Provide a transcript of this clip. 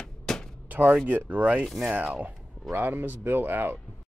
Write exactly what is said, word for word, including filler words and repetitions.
Target right now. Rodimus Bill out.